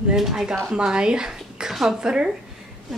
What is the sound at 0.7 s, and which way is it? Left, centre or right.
A woman's voice, centre.